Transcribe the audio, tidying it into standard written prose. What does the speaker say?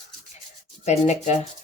പെന്നൊക്കെ.